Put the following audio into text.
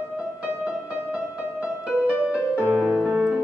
(no speech)